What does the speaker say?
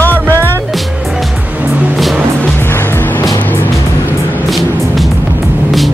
Car, man.